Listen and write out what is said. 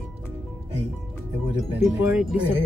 Hey, it would have been there. Before it disappeared.